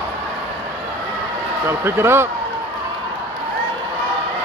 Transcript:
Gotta pick it up.